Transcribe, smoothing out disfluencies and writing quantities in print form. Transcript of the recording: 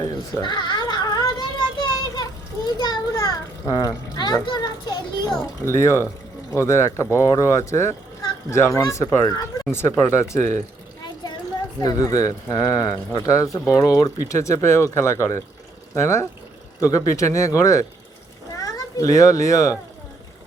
আর আমাদের কাছে নিয়ে যাও না। হ্যাঁ। আরেকজন আছে লিও। লিও, ওদের একটা বড় আছে German shepherd, shepherd আছে এদের। হ্যাঁ, ওটা হচ্ছে বড়, ওর পিঠে চেপে ও খেলা করে, তাই না? তোকে পিঠে নিয়ে ঘোরে লিও, লিও।